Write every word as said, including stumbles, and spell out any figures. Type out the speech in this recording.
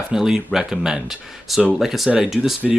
Definitely recommend. So like I said, I do this video.